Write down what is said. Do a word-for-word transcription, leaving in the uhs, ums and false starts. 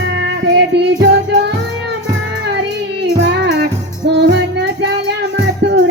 તેથી જોજો અમારી વાટ, મોહન ચાલ્યા મથુરા.